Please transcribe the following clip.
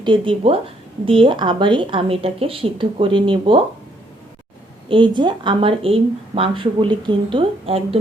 দিব, দিয়ে আবারই আমি এটাকে সিদ্ধ করে নেব। এই যে আমার এই মাংসগুলি কিন্তু একদম।